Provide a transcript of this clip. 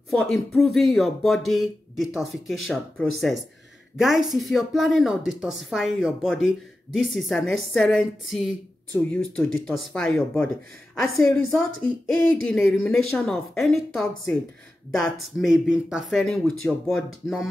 For improving your body detoxification process. Guys, if you're planning on detoxifying your body, this is an excellent tea to use to detoxify your body. As a result, it aids in elimination of any toxin that may be interfering with your body, normal.